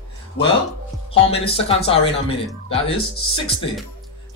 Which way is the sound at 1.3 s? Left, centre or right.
Centre.